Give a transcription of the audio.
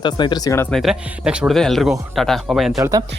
ಸ್ನೇಹಿತರೆ, ಸಿಗೋಣ ಸ್ನೇಹಿತರೆ ನೆಕ್ಸ್ಟ್ ಬಿಡದೆ. ಎಲ್ರಿಗೂ ಟಾಟಾ ಬಾಬಾಯ್ ಅಂತ ಹೇಳ್ತಾ.